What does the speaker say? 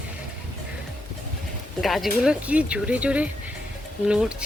গাছগুলো কি জোরে জোরে নড়ছে।